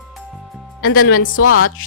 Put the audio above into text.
And then when swatched,